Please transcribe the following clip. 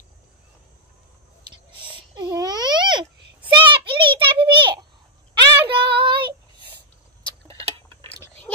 แซ่บอีหลีจ้าพี่ๆ อร่อย